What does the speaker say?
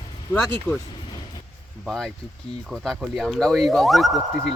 তোরা কি কোস? ভাই তুই কি কথা কলি, আমরাও এই গল্পই করতেছিলাম।